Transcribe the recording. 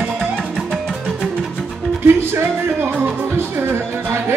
Kì í ṣe mímọ̀ ṣe.